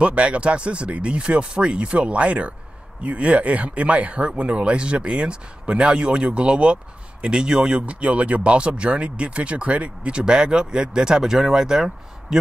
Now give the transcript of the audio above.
Book bag of toxicity. Do you feel free? You feel lighter. It might hurt when the relationship ends, but now you on your glow up, and then you on your boss up journey, fix your credit, get your bag up, that type of journey right there.